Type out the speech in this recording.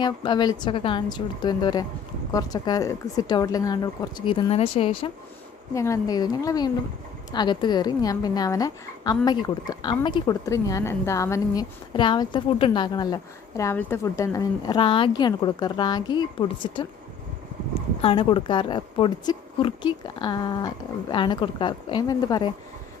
വെളിച്ചമൊക്കെ കാണിച്ചു കൊടുത്തു. എന്താ പറയുക, കുറച്ചൊക്കെ സിറ്റ് ഔട്ടിൽ കണ്ടു കുറച്ചൊക്കെ ഇരുന്നതിന് ശേഷം ഞങ്ങൾ എന്ത് ചെയ്തു, ഞങ്ങൾ വീണ്ടും അകത്ത് കയറി. ഞാൻ പിന്നെ അവനെ അമ്മയ്ക്ക് കൊടുത്തു. അമ്മയ്ക്ക് കൊടുത്തിട്ട് ഞാൻ എന്താ, അവനിനി രാവിലത്തെ ഫുഡ് ഉണ്ടാക്കണമല്ലോ. രാവിലത്തെ ഫുഡ് റാഗിയാണ് കൊടുക്കാറ്. റാഗി പൊടിച്ചിട്ട് ആണ് കൊടുക്കാറ്. പൊടിച്ച് കുറുക്കി ആണ് കൊടുക്കാറ്. എന്താ പറയുക.